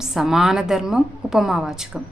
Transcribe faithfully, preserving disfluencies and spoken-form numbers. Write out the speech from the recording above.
సమాన ధర్మం, ఉపమావాచకం.